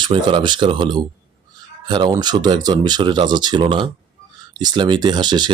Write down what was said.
বিস্ময়কর আবিষ্কার হলেও ফেরাউন শুধু একজন মিশরের রাজা ছিল না, ইসলামী ইতিহাসে সে।